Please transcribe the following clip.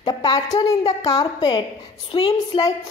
The pattern in the carpet swims like